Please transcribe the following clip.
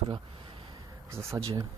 Która w zasadzie.